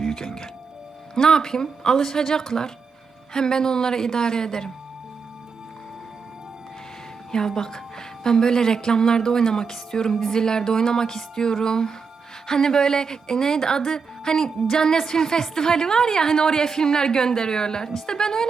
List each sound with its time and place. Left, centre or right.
0.0 s music: centre
1.1 s a woman's voice: left
7.3 s a woman's voice: left